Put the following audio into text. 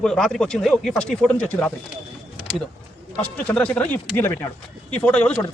రాత్రికి వచ్చింది. ఈ ఫస్ట్ ఈ ఫోటో నుంచి వచ్చింది రాత్రి. ఇదో ఫస్ట్ చంద్రశేఖర్ ఈ దీనిలో పెట్టినాడు. ఈ ఫోటో ఎవరు చూడండి.